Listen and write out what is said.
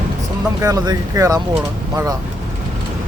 സ്വന്തം കേരളത്തിലേക്ക് കയറാൻ പോവാണ് മഴ.